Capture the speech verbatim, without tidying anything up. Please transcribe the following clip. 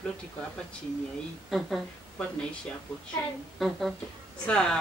Plot iko hapa chini ya hii. Mhm. Kwa tunaishi hapo chini. Mhm. Saa.